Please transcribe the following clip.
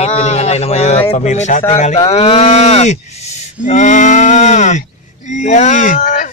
Geuningan ayeuna mah ye pemirsa tingali. Ih. Ih. Ih.